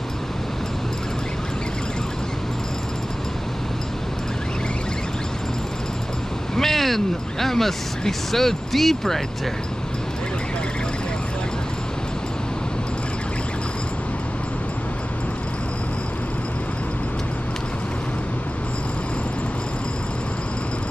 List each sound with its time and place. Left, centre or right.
6.5 s speech: centre